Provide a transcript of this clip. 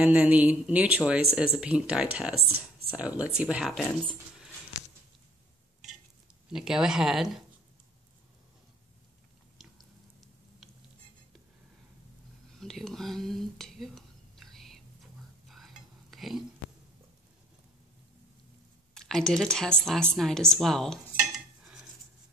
And then the new choice is a pink dye test. So let's see what happens. I'm gonna go ahead. I'll do 1, 2, 3, 4, 5. Okay. I did a test last night as well.